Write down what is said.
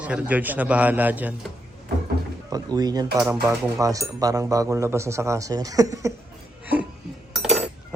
Sir George na bahala dyan. Pag uwi niyan, parang bagong kasa, parang bagong labas na sa kasa yan.